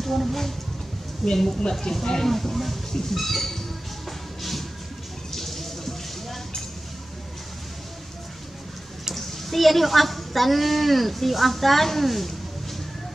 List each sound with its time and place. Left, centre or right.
0.0 s speech: centre
1.2 s speech: centre
2.2 s a child's voice: centre
2.9 s train: centre
4.4 s a sound: centre
9.1 s a child's voice: centre